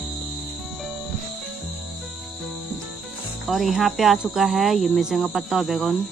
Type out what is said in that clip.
और यहाँ पे आ चुका है ये मिर्चंगा पत्ता और बैगन।